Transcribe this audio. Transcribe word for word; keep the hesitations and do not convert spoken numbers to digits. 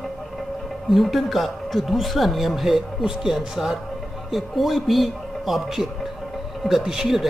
Newton का जो दूसरा नियम है उसके अनुसार ये कोई भी ऑब्जेक्ट गतिशील।